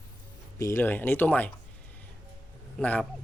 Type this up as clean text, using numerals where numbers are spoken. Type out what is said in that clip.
ปีเลย อันนี้ตัวใหม่ นะครับ